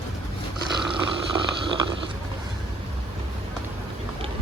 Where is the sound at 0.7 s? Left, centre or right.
Centre.